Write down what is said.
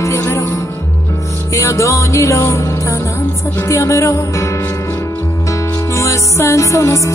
Ti amerò e ad ogni lontananza ti amerò, e senza una.